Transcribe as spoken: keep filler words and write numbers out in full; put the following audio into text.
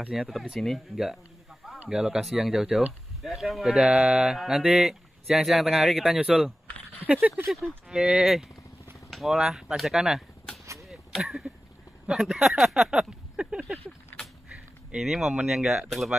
Lokasinya tetap di sini, nggak nggak lokasi yang jauh-jauh. Dadah. Nanti siang-siang tengah hari kita nyusul. Oke, ngolah tajakana. Mantap. Ini momen yang nggak terlupakan.